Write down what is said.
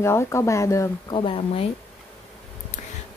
Gói có 3 đơn, có 3 mí.